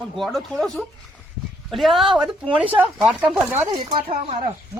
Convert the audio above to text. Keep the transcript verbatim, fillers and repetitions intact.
ગોડો થોડો છું. અરે આ હવે તો પોણી છે, વાટકામ ભર લેવા દે એક વાર થવા મારે.